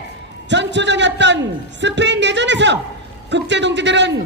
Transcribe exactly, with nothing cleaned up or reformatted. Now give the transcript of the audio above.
전초전이었던 스페인 내전에서 국제동지들은.